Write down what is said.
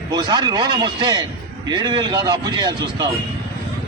ఒకసారి రోగం వస్తే 7,000 కాదు, అప్పు చేయాల్సి వస్తా ఉంది.